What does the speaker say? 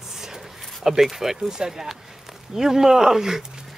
A Bigfoot. Who said that? Your mom.